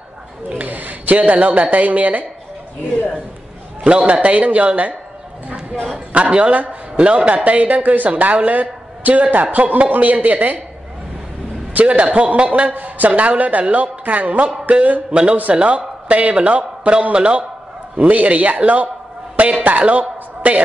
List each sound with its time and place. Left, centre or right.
0.5 s a woman's voice: right
3.8 s a man's voice: right
6.3 s a man's voice: right
7.0 s a man's voice: right
11.7 s a man's voice: right
15.0 s a man's voice: right
17.9 s a man's voice: right
19.9 s a sound: right